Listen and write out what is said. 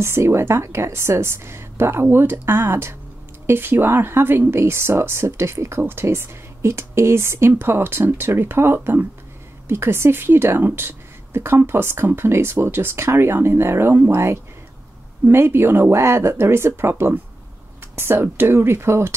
See where that gets us. But I would add, if you are having these sorts of difficulties, it is important to report them, because if you don't, the compost companies will just carry on in their own way, maybe unaware that there is a problem. So do report.